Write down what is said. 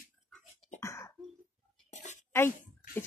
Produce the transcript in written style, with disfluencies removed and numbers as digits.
Ay.